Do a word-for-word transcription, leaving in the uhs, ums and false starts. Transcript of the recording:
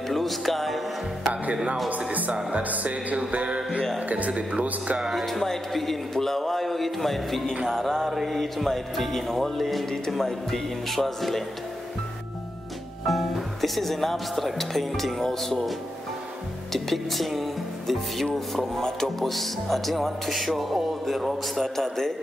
Blue sky. I can now see the sun that settled there. Yeah. I can see the blue sky. It might be in Bulawayo, it might be in Harare, it might be in Holland, it might be in Swaziland. This is an abstract painting also depicting the view from Matopos. I didn't want to show all the rocks that are there.